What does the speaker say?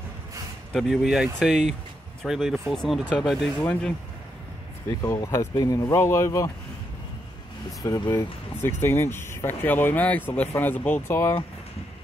WEAT 3 litre 4-cylinder turbo diesel engine. This vehicle has been in a rollover. It's fitted with 16-inch factory alloy mags. The left front has a bald tyre.